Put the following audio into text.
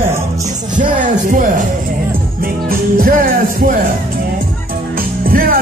Jazz Square. Jazz Square. Can I